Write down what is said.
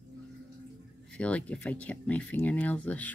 I feel like if I kept my fingernails this